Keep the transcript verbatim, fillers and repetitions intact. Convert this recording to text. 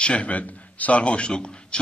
Şehvet, sarhoşluk,